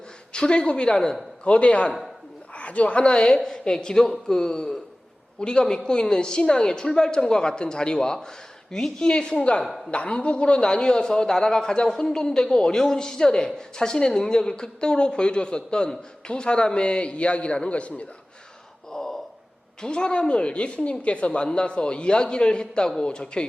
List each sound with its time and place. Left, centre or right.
0.3 s a man's voice: left
1.5 s a man's voice: left
18.9 s gasp: centre
19.8 s a man's voice: left